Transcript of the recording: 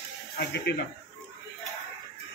Argentina.